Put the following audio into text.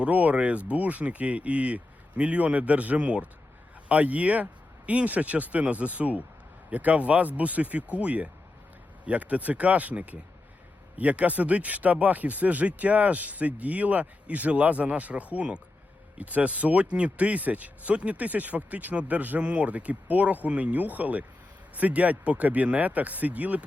Прокурори, СБУшники і мільйони держиморд. А є інша частина ЗСУ, яка вас бусифікує, як ТЦКшники, яка сидить в штабах і все життя ж сиділа і жила за наш рахунок. І це сотні тисяч фактично держиморд, які пороху не нюхали, сидять по кабінетах, сиділи.